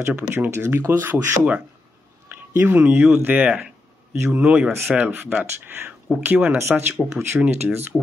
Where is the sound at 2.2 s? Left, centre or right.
Right.